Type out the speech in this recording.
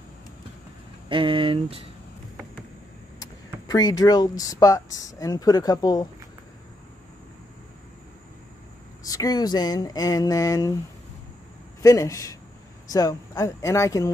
And pre-drilled spots and put a couple screws in and then finish. So, and I can